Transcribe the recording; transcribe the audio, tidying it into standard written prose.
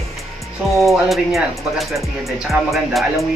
So, ano rin yan, kumbaga swertihan din. Tsaka maganda, alam mo.